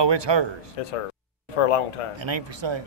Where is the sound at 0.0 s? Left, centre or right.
Right.